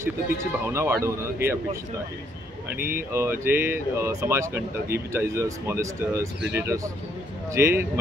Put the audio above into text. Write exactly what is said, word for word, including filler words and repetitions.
सुरक्षिततेची भावना वाढवणं हे अपेक्षित आहे आणि अ, जे अ, समाजकंटक, इव्हिटायझर्स, मॉलेस्टर्स, प्रिडेटर्स जे.